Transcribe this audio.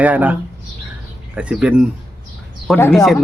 ยายนะ ก็สิเป็นคนที่มีเส้น